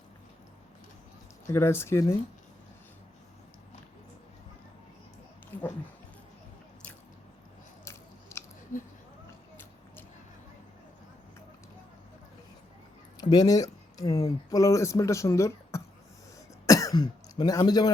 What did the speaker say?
Rice খেয়ে নিই। বিরিয়ানি পোলাও স্মেলটা সুন্দর, মানে আমি যেমন।